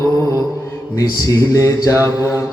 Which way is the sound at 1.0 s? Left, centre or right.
Left.